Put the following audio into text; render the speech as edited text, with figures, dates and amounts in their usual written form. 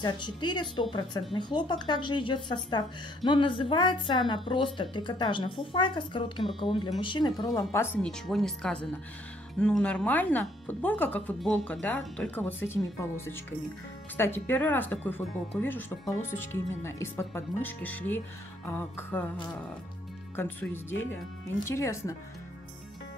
54, стопроцентный хлопок также идет состав, но называется она просто трикотажная фуфайка с коротким рукавом для мужчины, про лампасы ничего не сказано. Ну, нормально, футболка как футболка, да, только вот с этими полосочками. Кстати, первый раз такую футболку вижу, что полосочки именно из-под подмышки шли к концу изделия. Интересно.